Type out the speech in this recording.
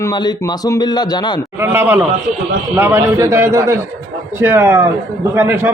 মালিক মাসুম বিল্লাহ জানান, নামানো উঠে দেখা যায় সে দোকানে সব।